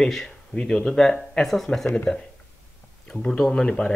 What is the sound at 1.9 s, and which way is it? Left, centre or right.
Speech, centre.